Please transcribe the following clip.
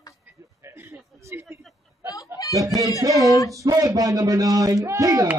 Bethpage goal scored by number 9, Dana.